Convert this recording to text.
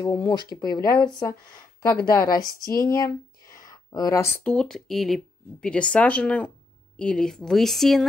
Мошки появляются, когда растения растут или пересажены, или высеяны.